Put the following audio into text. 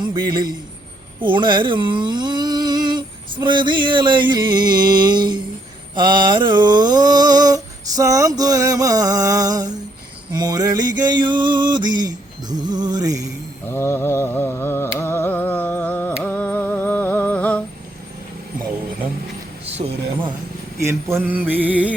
കമ്പിളിൽ ഉണരും സ്മൃതിയലയിൽ ആരോ സാന്ത്വനമായി മുരളികയൂതി ദൂരെ. മൗനം സ്വരമായി എൻ പൊൻവീ.